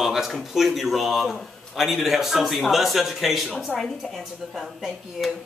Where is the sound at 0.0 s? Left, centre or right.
Centre.